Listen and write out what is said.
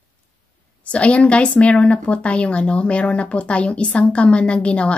So, ayan guys, meron na po tayong isang kaman na ginawa.